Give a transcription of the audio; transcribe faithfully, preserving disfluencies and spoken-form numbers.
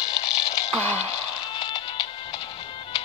Oh.